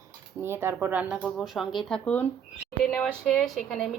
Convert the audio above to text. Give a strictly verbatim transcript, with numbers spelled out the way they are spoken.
নিয়ে তারপর রান্না করব, সঙ্গেই থাকুন। কেটে নেওয়া শেষ। এখানে আমি।